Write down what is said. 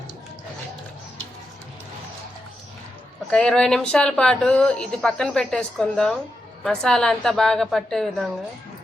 ఒక 20 నిమిషాల పాటు ఇది పక్కన పెట్టేసుకుందాం, మసాలా అంతా బాగా పట్టే విధంగా.